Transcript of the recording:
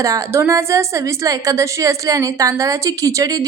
2026ला एकादशी असल्याने तांदळाची खिचडी.